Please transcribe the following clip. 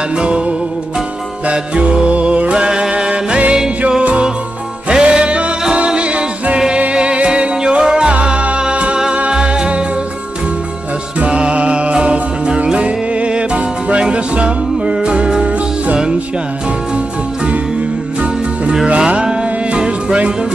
Know that you're an angel. Heaven is in your eyes. A smile from your lips bring the summer sunshine. The tears from your eyes bring the